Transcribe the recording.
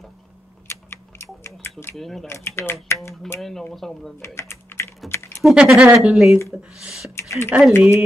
Eso, qué gracioso. Bueno, vamos a comprar level. Listo. Ah, listo.